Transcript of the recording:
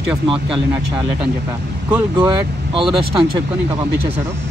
Of North Carolina Charlotte అని చెప్పా. Cool, go ahead, all the best అని చెప్పుకొని ఇంకా పంపించేశాడు.